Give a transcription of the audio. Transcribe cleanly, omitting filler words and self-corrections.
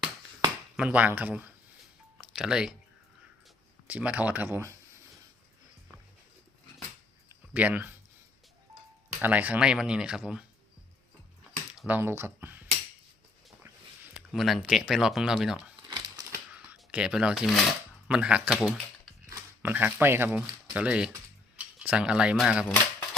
มันวางครับผม ก็เลย จิมาถอดครับผม เปลี่ยน อะไรข้างในมันนี่เนี่ยครับผม ลองดูครับ มือนั้นแกะไปรอบนึงแล้วพี่น้อง แกะไปรอบที่มันหักครับผม มันหักไปครับผม ก็เลย สั่งอะไรมากครับผม